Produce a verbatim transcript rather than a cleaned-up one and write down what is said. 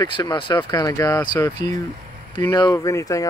Fix it myself kind of guy. So if you if you know of anything